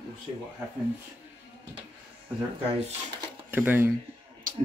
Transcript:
We'll see what happens. Whether it goes kaboom.